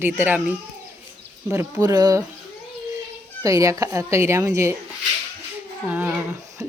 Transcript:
तर आम्ही भरपूर कैऱ्या म्हणजे.